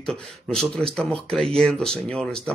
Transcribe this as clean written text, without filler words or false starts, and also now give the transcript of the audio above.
Nosotros estamos creyendo, Señor, estamos